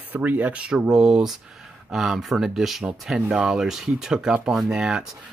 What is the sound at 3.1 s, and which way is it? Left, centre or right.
Speech, centre.